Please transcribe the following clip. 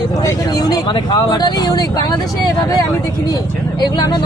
পুরো একদম unique, totally unique. বাংলাদেশে এভাবে আমি দেখিনি এগুলো আমরা।